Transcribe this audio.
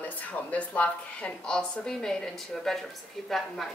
This home. This loft can also be made into a bedroom, so keep that in mind.